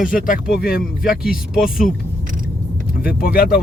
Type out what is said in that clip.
Że tak powiem, w jakiś sposób wypowiadał.